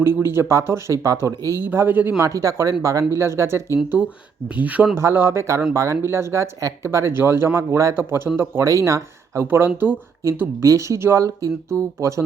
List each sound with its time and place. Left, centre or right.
0.0 s speech: right
1.6 s speech: right
2.1 s speech: right
4.4 s speech: right
4.9 s speech: right
6.8 s speech: right
7.9 s speech: right
8.6 s speech: right
9.5 s speech: right
10.6 s speech: right